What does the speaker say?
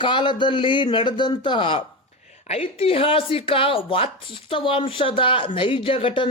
ಕಾಲದಲ್ಲಿ ನಡೆದಂತಹ ಐತಿಹಾಸಿಕ ವಾಸ್ತವಾಂಶದ ನೈಜ ಘಟನೆ.